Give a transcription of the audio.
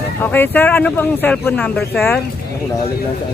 Okay, sir, ano pong cellphone number, sir? Ako, nakalik lang sa